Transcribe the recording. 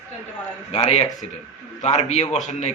গাড়ি অ্যাক্সিডেন্ট। তো আর বিয়ে বসেন নাই?